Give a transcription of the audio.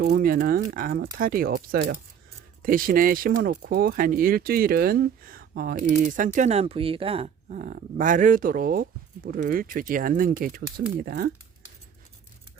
좋으면은 아무 탈이 없어요. 대신에 심어놓고 한 일주일은 이 상처난 부위가 마르도록 물을 주지 않는 게 좋습니다.